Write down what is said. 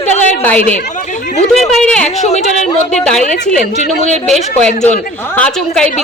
বিদ্যালয়ের বাইরে। বুথের বাইরে 100 মিটারের মধ্যে দাঁড়িয়েছিলেন তৃণমূলের বেশ কয়েকজন। আচমকাই।